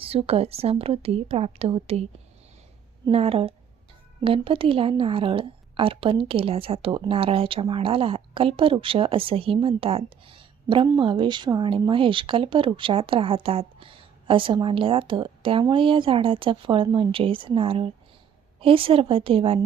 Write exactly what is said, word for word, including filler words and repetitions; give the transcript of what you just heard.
सुख समृद्धी प्राप्त होते. नारळ. गणपतीला नारळ अर्पण केला जातो. नारळाच्या झाडाला कल्पवृक्ष असंही म्हणतात. ब्रह्म, विष्णू आणि महेश कल्पवृक्षात राहतात असं मानलं जातं. त्यामुळे या झाडाचं फळ म्हणजेच नारळ हे सर्व देवांना.